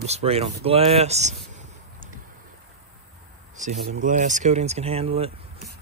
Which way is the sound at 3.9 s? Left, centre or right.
Right.